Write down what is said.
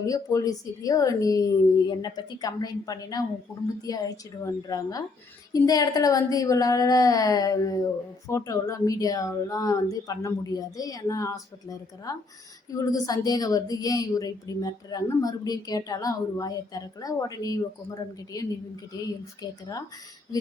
போலீஸ்லேயோ நீ என்னை பற்றி கம்ப்ளைண்ட் பண்ணினா உன் குடும்பத்தையே அழிச்சிடுவேன்றாங்க. இந்த இடத்துல வந்து இவளால் ஃபோட்டோவெல்லாம் மீடியாவெல்லாம் வந்து பண்ண முடியாது. ஏன்னா ஹாஸ்பிட்டலில் இருக்கிறா. இவளுக்கு சந்தேகம் வருது, ஏன் இவரை இப்படி மிரட்டுறாங்கன்னு. மறுபடியும் கேட்டாலும் அவர் வாயை திறக்கல. உடனே இவ குமரன்கிட்டேயோ நிவின்கிட்டேயோ ஹெல்ப் கேட்குறா.